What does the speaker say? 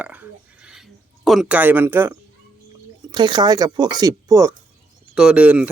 กลไกมันก็ คล้ายๆกับพวก10พวก ตัวเดิน